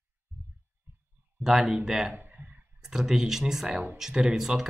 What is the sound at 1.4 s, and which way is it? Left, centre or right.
Speech, centre.